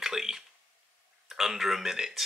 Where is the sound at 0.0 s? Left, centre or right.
Centre.